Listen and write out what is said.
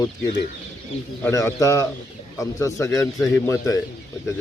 होत गेले आणि आता आमचं सगळ्यांचं हे मत आहे, म्हणजे.